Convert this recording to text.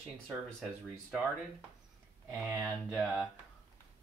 Service has restarted, and.